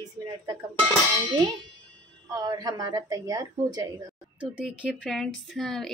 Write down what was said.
20 minute तक हम पकाएंगे और हमारा तैयार हो जाएगा। तो देखिए फ्रेंड्स,